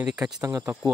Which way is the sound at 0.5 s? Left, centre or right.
Right.